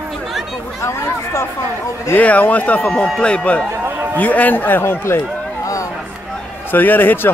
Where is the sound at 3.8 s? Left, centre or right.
Right.